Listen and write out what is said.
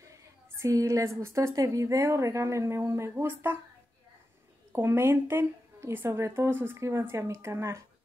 Si les gustó este video, regálenme un me gusta, comenten y sobre todo suscríbanse a mi canal.